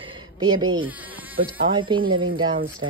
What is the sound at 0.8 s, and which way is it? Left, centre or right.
Insect, centre.